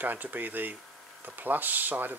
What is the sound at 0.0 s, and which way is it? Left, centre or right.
Speech, right.